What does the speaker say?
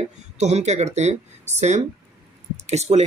तो हम क्या करते हैं, सेम इसको।